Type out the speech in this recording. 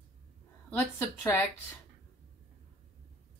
Let's subtract.